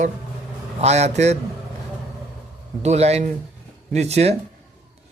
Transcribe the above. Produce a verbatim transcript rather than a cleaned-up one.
আয়াতের দু লাইন নিচে।